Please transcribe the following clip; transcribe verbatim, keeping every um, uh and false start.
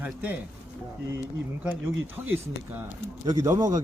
할 때 이 이 문간 여기 턱이 있으니까 여기 넘어가기.